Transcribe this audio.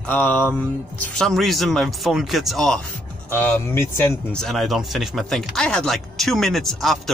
For some reason my phone gets off mid-sentence and I don't finish my thing. I had like 2 minutes after.